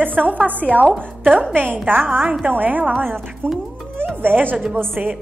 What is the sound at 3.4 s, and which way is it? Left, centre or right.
A woman's voice, right.